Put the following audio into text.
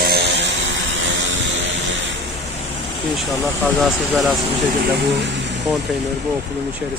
İnşallah kazasız belasız bir şekilde bu konteyner bu okulun içerisinde.